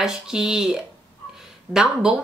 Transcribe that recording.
Acho que dá um bom